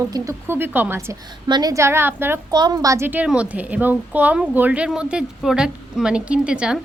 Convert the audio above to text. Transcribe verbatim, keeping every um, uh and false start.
কিন্তু খুবই কম আছে। মানে যারা আপনারা কম বাজেটের মধ্যে এবং কম গোল্ডের মধ্যে প্রোডাক্ট মানে কিনতে চান।